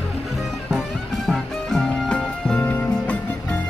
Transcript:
(no speech)